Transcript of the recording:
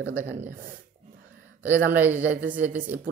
দেখান যায়। তো গাইজ আমরা এই যাইতেছি যাইতেছি।